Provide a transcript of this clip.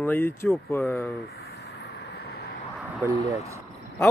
На YouTube, блять. А.